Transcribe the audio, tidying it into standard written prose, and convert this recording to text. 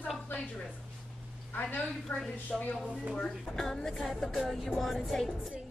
On plagiarism. I know you've heard this spiel before. I'm the type of girl you wanna take to.